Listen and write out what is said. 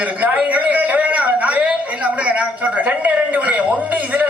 நான் என்னுடைய கேள்வி வந்து இல்ல, விடுங்க, நான் சொல்றேன். ரெண்டே ரெண்டு விடயம். ஒன்று இதுல.